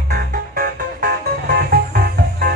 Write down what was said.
(no speech)